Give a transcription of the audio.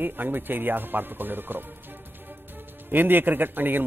அண்மைச் செய்தியாக பார்த்துக் கொண்டிருக்கிறோம். இந்திய கிரிக்கெட் அணியின்